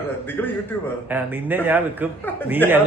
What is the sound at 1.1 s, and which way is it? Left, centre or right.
Speech, centre.